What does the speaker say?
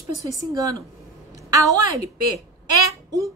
As pessoas se enganam. A OLP é um